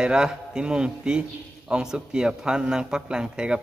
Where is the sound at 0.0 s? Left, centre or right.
Centre.